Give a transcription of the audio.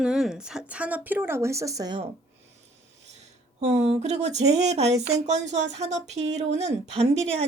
산업 피로라고 했었어요. 그리고 재해 발생 건수와 산업 피로는 반비례하지.